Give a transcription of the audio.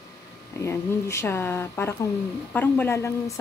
Ayan, hindi siya, parang wala lang.